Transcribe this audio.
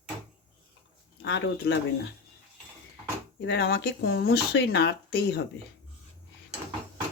আর উতলাবে না। এবার আমাকে ক্রমশই নাড়তেই হবে।